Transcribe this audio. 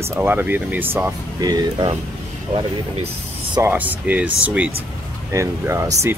A lot of Vietnamese sauce is sweet, and seafood.